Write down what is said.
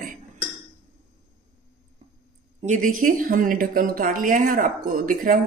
ये देखिए, हमने ढक्कन उतार लिया है और आपको दिख रहा